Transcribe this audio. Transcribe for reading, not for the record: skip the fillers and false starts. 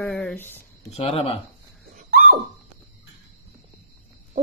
Kutsara ba?